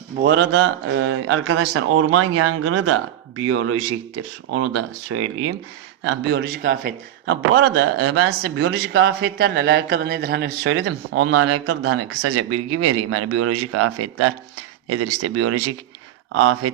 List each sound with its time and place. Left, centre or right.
0.2 s speech: right
6.1 s speech: right